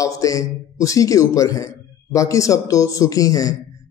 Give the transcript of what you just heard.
आफतें उसी के ऊपर हैं, बाकी सब तो सुखी हैं।